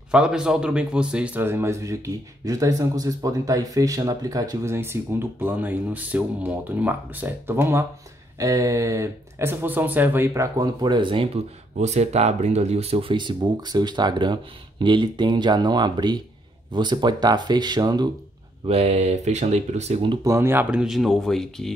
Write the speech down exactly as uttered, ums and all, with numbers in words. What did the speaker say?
Fala pessoal, tudo bem com vocês? Trazendo mais vídeo aqui. Hoje eu tô ensinando que vocês podem estar aí fechando aplicativos em segundo plano aí no seu Moto Magro, certo? Então vamos lá. É... Essa função serve aí para quando, por exemplo, você tá abrindo ali o seu Facebook, seu Instagram, e ele tende a não abrir, você pode estar fechando, é, fechando aí pelo segundo plano e abrindo de novo aí, que